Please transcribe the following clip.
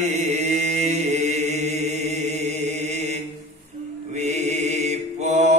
Wibawa.